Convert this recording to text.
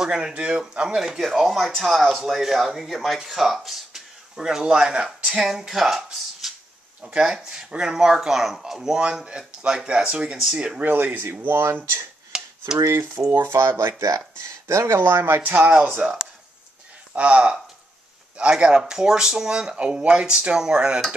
We're going to do, I'm going to get all my tiles laid out. I'm going to get my cups. We're going to line up 10 cups. Okay? We're going to mark on them. One like that so we can see it real easy. 1, 2, 3, 4, 5, like that. Then I'm going to line my tiles up. I got a porcelain, a white stoneware, and a